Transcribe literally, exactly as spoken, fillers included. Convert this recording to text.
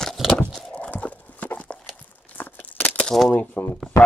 It's only from